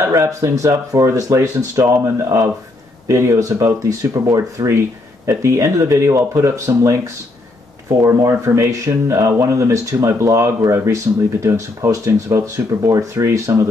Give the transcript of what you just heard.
That wraps things up for this latest installment of videos about the SuperBoard 3. At the end of the video, I'll put up some links for more information. One of them is to my blog, where I've recently been doing some postings about the SuperBoard 3, some of the